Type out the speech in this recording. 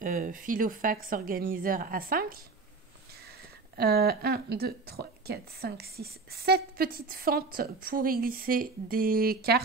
Filofax Organiseur A5. 1, 2, 3, 4, 5, 6, 7 petites fentes pour y glisser des